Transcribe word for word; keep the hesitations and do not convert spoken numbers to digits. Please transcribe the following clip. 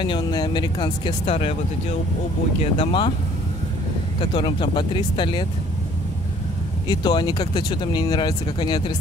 Американские старые вот эти убогие дома, которым там по триста лет. И то они как-то что-то мне не нравится, как они.